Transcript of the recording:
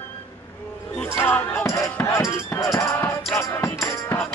Tout ça n'empêche pas Nicolas.